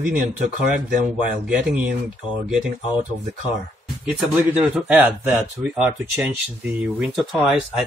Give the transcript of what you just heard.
Convenient to correct them while getting in or getting out of the car. It's obligatory to add that we are to change the winter tires. I